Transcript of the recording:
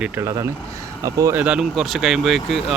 വേണ്ടിയിട്ടുള്ളതാണ്. അപ്പോൾ ഏതായാലും കുറച്ച് കഴിയുമ്പോഴേക്ക്.